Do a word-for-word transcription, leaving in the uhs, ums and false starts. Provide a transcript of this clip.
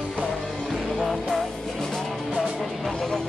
Little more fight, little more fight,